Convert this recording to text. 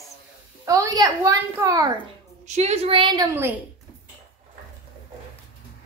Only get one card. Choose randomly.